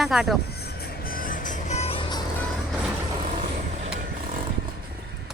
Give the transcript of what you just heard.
காட்டுறோம்.